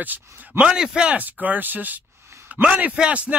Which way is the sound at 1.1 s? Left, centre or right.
Right.